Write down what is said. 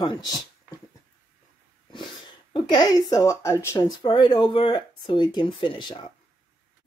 Punch. Okay, so I'll transfer it over so it can finish up.